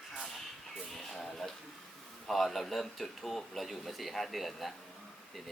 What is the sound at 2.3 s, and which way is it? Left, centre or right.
Speech, centre.